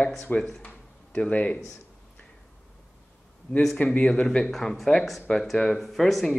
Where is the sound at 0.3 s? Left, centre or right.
Left.